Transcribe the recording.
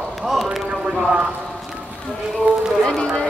Anyway.